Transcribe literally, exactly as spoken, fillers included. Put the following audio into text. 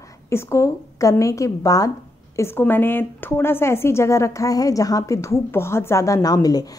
इसको करने के बाद इसको मैंने थोड़ा सा ऐसी जगह रखा है जहाँ पे धूप बहुत ज़्यादा ना मिले।